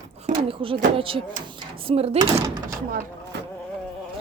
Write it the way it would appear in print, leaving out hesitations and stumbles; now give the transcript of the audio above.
Фу, у них уже, до речі, смердить кошмар.